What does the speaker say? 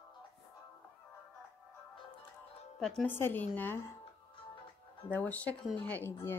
بعد ما ساليناه هذا هو الشكل النهائي ديالو.